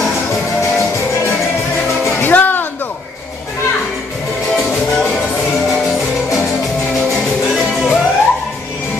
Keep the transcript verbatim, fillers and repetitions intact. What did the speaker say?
Girando.